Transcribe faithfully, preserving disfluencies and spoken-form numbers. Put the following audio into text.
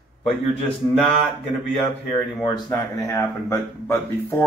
But you're just not gonna be up here anymore. It's not gonna happen. But, but before